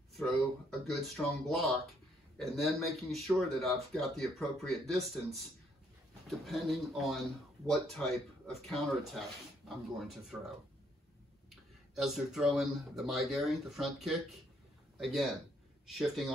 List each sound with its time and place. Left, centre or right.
0.1 s a sound: centre
0.8 s a man's voice: centre
6.4 s a man's voice: centre
11.9 s a man's voice: centre